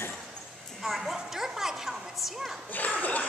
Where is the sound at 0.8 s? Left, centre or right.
Centre.